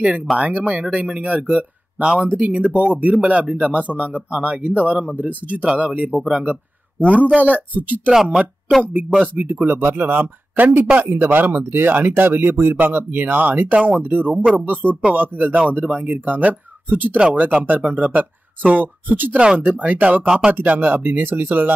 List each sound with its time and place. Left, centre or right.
0.4 s speech: right
6.1 s speech: centre
6.4 s a man's voice: right
8.1 s speech: centre
9.3 s speech: right
19.3 s speech: right